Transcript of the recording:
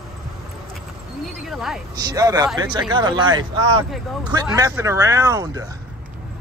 You need to get a life. Shut up, bitch. I got a life. Okay, go. Quit messing around.